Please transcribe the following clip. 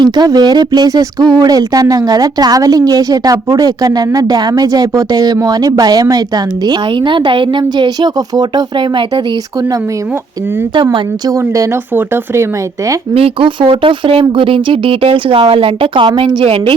ఇంకా వేరే ప్లేసెస్ కు కూడా వెళ్తున్నాం కదా, ట్రావెలింగ్ చేసేటప్పుడు ఎక్కడన్నా డ్యామేజ్ అయిపోతాయేమో అని భయం అవుతుంది. అయినా ధైర్యం చేసి ఒక ఫోటో ఫ్రేమ్ అయితే తీసుకున్నాం మేము. ఎంత మంచిగా ఉండేనో ఫోటో ఫ్రేమ్ అయితే. మీకు ఫోటో ఫ్రేమ్ గురించి డీటెయిల్స్ కావాలంటే కామెంట్ చేయండి.